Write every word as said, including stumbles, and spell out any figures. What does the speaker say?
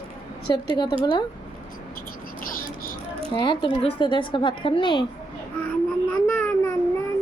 সত্যি কথা বলো। হ্যাঁ, তুমি গুস্ত দিয়ে আজকে ভাত খাননি? না না না না না।